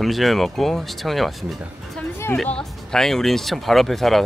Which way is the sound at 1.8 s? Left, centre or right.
Centre.